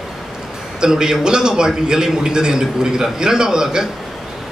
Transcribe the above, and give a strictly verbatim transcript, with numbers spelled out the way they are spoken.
தன்னுடைய உலக வாழ்வின் எல்லை முடிந்தது என்று கூறுகிறார். இரண்டாவதாக.